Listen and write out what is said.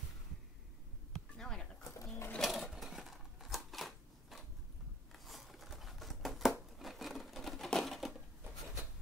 Now I gotta clean.